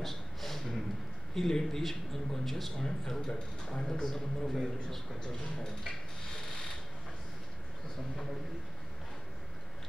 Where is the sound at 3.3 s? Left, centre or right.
Left.